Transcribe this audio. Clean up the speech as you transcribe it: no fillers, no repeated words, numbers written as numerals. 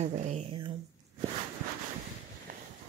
I really am.